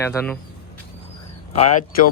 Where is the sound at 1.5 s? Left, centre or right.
Left.